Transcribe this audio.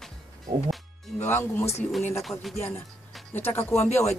Ujumbe wangu mostly unaenda kwa vijana. Nataka kuambia.